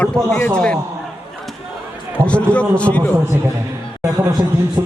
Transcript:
দিয়েছিলেন। অল্পের জন্য লক্ষ্যভ্রষ্ট হয়েছে এখানে। এখনো সেই 3।